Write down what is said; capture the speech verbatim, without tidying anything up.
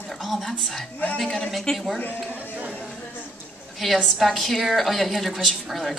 They're all on that side. Why are they gotta make me work? Okay, yes, back here. Oh yeah, you had your question from earlier.